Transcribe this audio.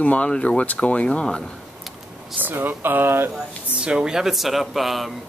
Monitor what's going on? So we have it set up.